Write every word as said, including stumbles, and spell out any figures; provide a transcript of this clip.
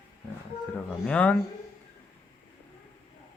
자, 들어가면.